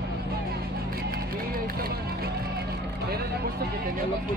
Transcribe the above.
Sí, ahí estaba. Era el puesto que tenía.